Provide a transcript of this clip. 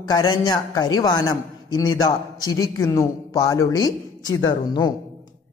കരഞ്ഞ കരിവാനം ഇന്നിതാ ചിരിക്കുന്നു, പാലൊളി ചിതറുന്നു.